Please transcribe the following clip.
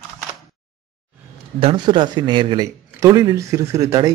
தனுசு ராசி நேயர்களே, தொழிலில் சிறு சிறு தடை.